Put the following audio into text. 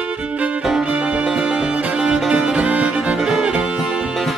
(no speech)